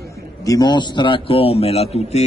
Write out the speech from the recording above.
Dimostra come la tutela.